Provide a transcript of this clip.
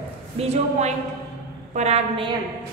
બીજો પોઈન્ટ, પરાગનયન.